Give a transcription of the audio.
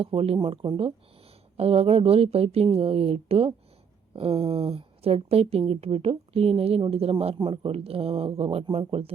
Folding ಮಾಡಿಕೊಂಡು ಅದ್ರೊಳಗಡೆ ಡೋರಿ piping ಇಟ್ಟು, thread piping ಇಟ್ಬಿಟ್ಟು ಕ್ಲೀನಾಗಿ ನೋಡಿ ಈ ಥರ ಮಾರ್ಕ್ ಕಟ್ ಮಾಡ್ಕೊಳ್ತಾ.